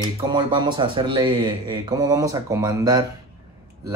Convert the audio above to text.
Cómo vamos a hacerle, cómo vamos a comandar.